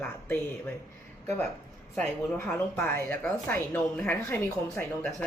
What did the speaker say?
ลาเต้ไปก็แบบใส่วุ้นมะพร้าวลงไป แล้วก็ใส่นมนะคะ ถ้าใครมีคมใส่นมแต่